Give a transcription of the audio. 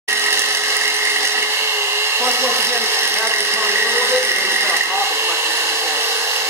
Plus, once again, now that we toned it in a little bit, it doesn't kind of pop as much as it did before.